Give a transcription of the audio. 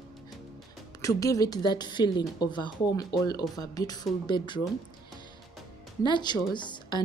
To give it that feeling of a home or of a beautiful bedroom. Nachos are